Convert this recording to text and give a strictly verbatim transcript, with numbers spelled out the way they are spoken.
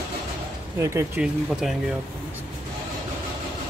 एक एक चीज़ बताएंगे आपको।